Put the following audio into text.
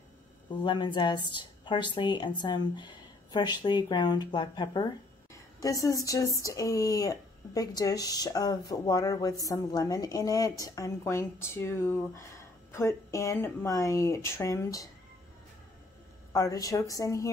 lemon zest, parsley, and some freshly ground black pepper. This is just a big dish of water with some lemon in it. I'm going to put in my trimmed artichokes in here.